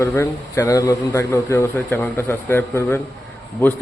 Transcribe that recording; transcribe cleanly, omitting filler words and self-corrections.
করবেন। চ্যানেলে নতুন থাকলে অতি অবশ্যই চ্যানেলটা সাবস্ক্রাইব করবেন। বুঝতে।